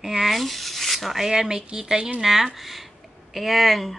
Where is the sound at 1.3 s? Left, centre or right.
Right.